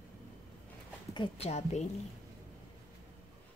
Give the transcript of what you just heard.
Good job, Bailey.